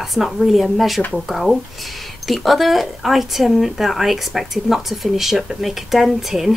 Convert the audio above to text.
That's not really a measurable goal. The other item that I expected not to finish up but make a dent in